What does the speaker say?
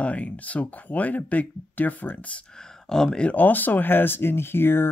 So quite a big difference. It also has in here